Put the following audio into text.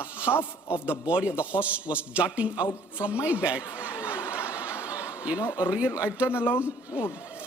Half of the body of the horse was jutting out from my back. You know, a real, I turn along, oh.